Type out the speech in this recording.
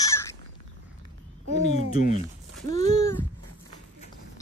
What are you doing?